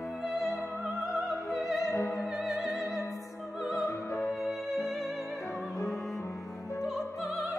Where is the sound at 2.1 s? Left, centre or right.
Centre.